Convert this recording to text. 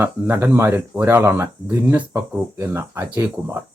നടന്മാരിൽ ഒരാളാണ് ഗിന്നസ് പക്രു എന്ന അജയ് കുമാർ.